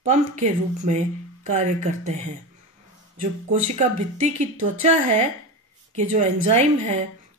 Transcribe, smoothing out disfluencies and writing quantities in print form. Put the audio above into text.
Pump के रूप में कार्य करते हैं। जो कोशिका भित्ति की त्वचा है के जो एंजाइम है।